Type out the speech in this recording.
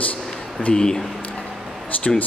The student